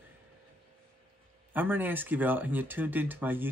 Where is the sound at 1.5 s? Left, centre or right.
Centre.